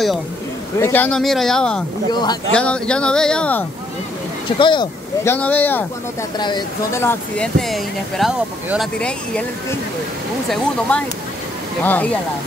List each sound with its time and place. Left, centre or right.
0.7 s speech: centre
4.6 s speech: left
5.3 s speech: centre
6.3 s speech: centre
10.5 s speech: centre